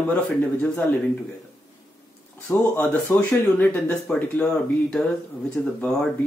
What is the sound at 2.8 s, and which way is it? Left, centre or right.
Speech, left.